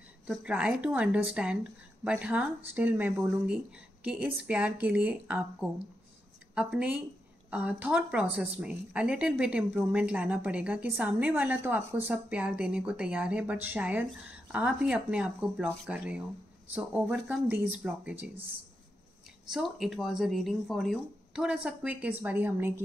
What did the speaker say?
तो try to understand, but हाँ, still मैं बोलूँगी कि इस प्यार के लिए आपको अपने थॉट प्रोसेस में a little bit improvement लाना पड़ेगा कि सामने वाला तो आपको सब प्यार देने को तैयार है, बट शायद आप ही अपने आप को ब्लॉक कर रहे हो। So overcome these blockages. So it was a reading for you. थोड़ा सा क्विक इस बारी हमने किया।